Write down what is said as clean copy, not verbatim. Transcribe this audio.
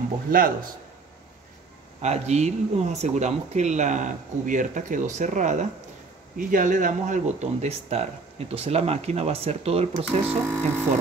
Ambos lados. Allí nos aseguramos que la cubierta quedó cerrada y ya le damos al botón de Start. Entonces la máquina va a hacer todo el proceso en forma.